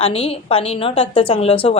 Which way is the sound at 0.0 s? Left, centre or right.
Left.